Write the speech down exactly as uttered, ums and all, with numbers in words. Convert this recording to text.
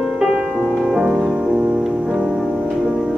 (no speech)